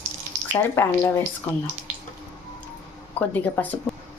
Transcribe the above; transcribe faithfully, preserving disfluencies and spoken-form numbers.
ఒకసారి ప్యాన్లో వేసుకుందాం. కొద్దిగా పసుపు.